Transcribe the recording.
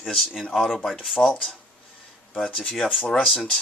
Is in auto by default, but if you have fluorescent